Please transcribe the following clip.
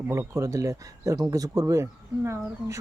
Block করে দিলে, এরকম কিছু করবে? না, ওরকম।